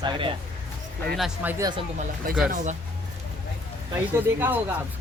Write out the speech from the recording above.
अविनाश माहिती असेल तुम्हाला, पहचाना होगा. कहीं तो देखा होगा.